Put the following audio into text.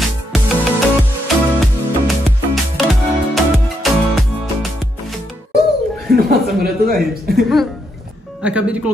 Nossa, molhou toda a rede. Acabei de colocar.